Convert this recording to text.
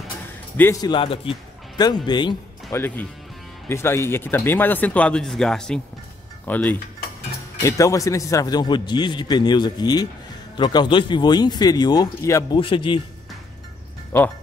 Deste lado aqui também, olha aqui. Desse lado, e aqui tá bem mais acentuado o desgaste, hein? Olha aí. Então vai ser necessário fazer um rodízio de pneus aqui, trocar os dois pivôs inferior e a bucha de... Ó.